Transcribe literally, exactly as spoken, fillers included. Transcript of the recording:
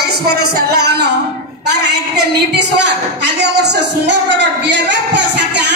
ବାଇଶ ବରଷ ହେଲା ନ, ତାର ଆଁଖକେ ନି ଦିଶବାର। ଖାଲି ଆମର ସେ ସୁନ୍ଦରଗଡ଼ ବିଏମଏଫ ପଇସା କେ।